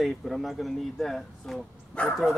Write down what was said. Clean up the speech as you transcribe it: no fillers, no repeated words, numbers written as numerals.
But I'm not going to need that, so we'll throw